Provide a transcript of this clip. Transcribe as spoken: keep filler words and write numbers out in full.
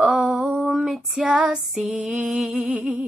Oh, metiasi.